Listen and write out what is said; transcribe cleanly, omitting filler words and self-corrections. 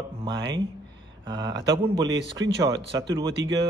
My, ataupun boleh screenshot 123.